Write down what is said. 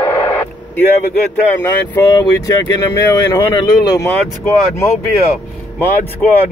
You have a good time, 9-4. We check in the mail in Honolulu. Mod Squad Mobile. Mod Squad.